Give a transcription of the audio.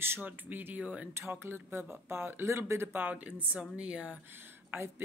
Short video and talk a little bit about insomnia. I've